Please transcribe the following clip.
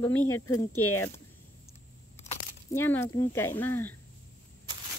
บ่มีเห็ดผึ้งเก็บ ยามเอากรรไกรมา